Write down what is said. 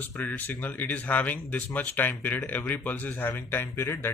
Spreaded signal, it is having this much time period. Every pulse is having time period, that